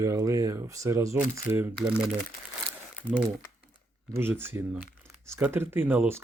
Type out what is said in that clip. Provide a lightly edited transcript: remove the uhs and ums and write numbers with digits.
Але все разом це для мене, ну, дуже цінно. Скатертина.